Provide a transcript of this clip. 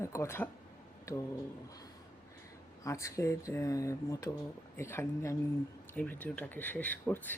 কথা। তো আজকের মতো এখানেই আমি এই ভিডিওটাকে শেষ করছি।